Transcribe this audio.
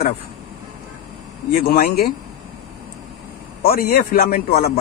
तरफ ये घुमाएंगे और ये फिलामेंट वाला।